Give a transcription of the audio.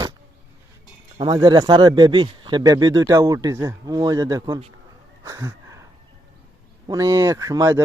আমাদের রেসারের বেবি, সে বেবি দুইটা উঠেছে, ওই যে দেখুন অনেক সময় ধরে।